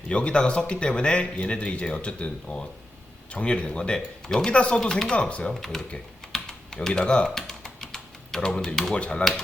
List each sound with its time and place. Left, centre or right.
0.1 s speech: left
4.8 s speech: centre
5.1 s speech: left
5.5 s speech: centre
6.3 s typing: centre
6.7 s typing: centre
8.7 s speech: centre
9.0 s speech: left